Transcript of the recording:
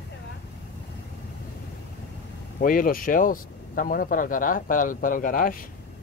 Oye, los shells están buenos para el garage. Para el garage.